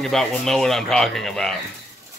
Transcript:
About will know what I'm talking about.